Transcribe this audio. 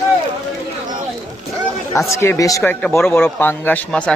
আজকে বেশ কয়েকটা বড় বড় পাঙ্গাস মাছ।